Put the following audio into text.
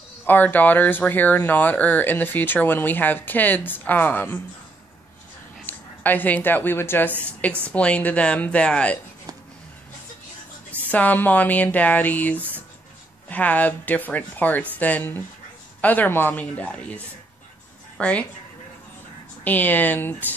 Our daughters were here or not, or in the future when we have kids, I think that we would just explain to them that some mommy and daddies have different parts than other mommy and daddies, right? And